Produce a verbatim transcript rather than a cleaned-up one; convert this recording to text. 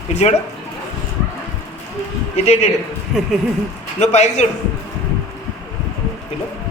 ఇటు చూడు, ఇటు ఇటు ఇటు. నువ్వు పైకి చూడు. ఇటు.